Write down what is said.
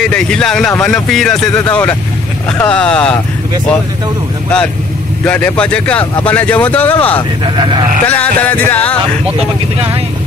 Dah hilang dah, mana pergi dah saya tak tahu dah. Biasa saya tahu tu. Ha, dah depa cakap abang nak jual motor ke apa? Tak nak, tak nak, tidak. Motor parking tengah ni.